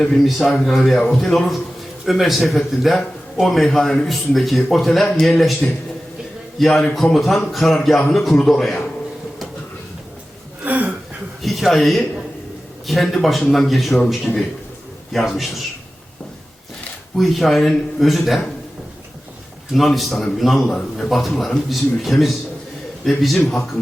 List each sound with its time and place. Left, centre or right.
0.0 s a man's voice: centre
5.0 s a man's voice: centre
10.6 s a sound: right
11.4 s a man's voice: centre
17.2 s a man's voice: centre
19.7 s a man's voice: centre